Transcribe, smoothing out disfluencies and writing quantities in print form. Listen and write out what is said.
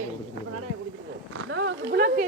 விளக்கு.